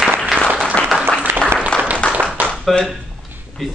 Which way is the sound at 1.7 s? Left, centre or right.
Left.